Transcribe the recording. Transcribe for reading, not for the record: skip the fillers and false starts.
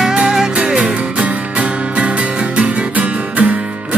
Magic.